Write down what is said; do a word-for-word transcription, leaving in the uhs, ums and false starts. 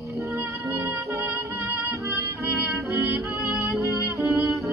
(no speech)